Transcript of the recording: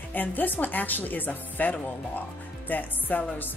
And this one actually is a federal law that sellers